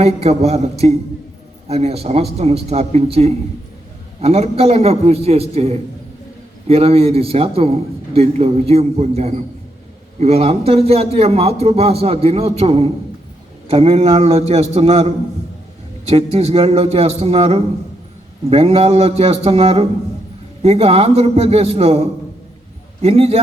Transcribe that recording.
సమైక్య భారతి అనే సంస్థను స్థాపించి అనర్గళంగా కృషి చేస్తే 25% దీంట్లో విజయం పొందాను. ఇవాళ అంతర్జాతీయ మాతృభాష దినోత్సవం తమిళనాడులో చేస్తున్నారు, ఛత్తీస్గఢ్లో చేస్తున్నారు, బెంగాల్లో చేస్తున్నారు. ఇక ఆంధ్రప్రదేశ్లో ఇన్ని.